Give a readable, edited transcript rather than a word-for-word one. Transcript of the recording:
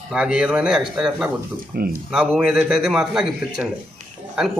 నాకు ఏదైనా ఎక్స్ట్రా కట్ట నాకు వద్దు, నా భూమి ఏదైతే అయితే మాత్రం నాకు ఇప్పించండి అని.